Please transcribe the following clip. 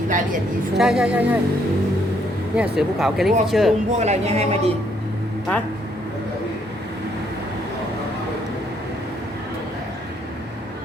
รายละเอียดอี ใช่ใช่ใช่ใช่เนี่ยเสือภูเขาแกลลี่ พวก ฟิชเชอร์ ลุงพวกอะไรเนี่ยให้มาดี ฮะ